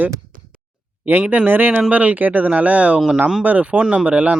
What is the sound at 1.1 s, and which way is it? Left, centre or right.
Speech, right.